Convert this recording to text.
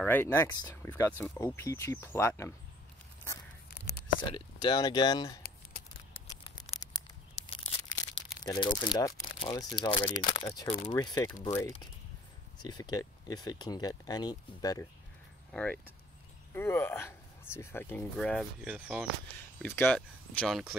All right, next, we've got some O-Pee-Chee Platinum. Set it down again. Get it opened up. Well, this is already a terrific break. Let's see if it can get any better. All right. Let's see if I can grab here the phone. We've got John Clay.